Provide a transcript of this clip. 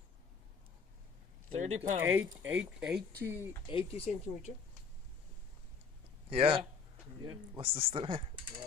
30 pounds. 8, 8, 80 centimeter. Yeah. Yeah. What's this thing?